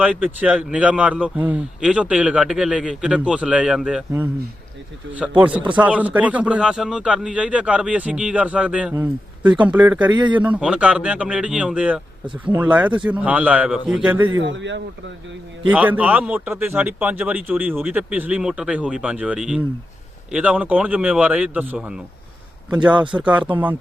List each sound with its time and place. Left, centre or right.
0.0 s a man's voice: centre
5.4 s a man's voice: centre
10.0 s a man's voice: right
10.3 s a man's voice: centre
12.2 s a man's voice: right
12.5 s speech: centre
14.3 s a man's voice: right
15.7 s a man's voice: centre